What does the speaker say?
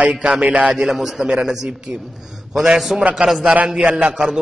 کامله عاجله مستمره نصیب کړي. خدای څومره قرضداران دي الله قرض.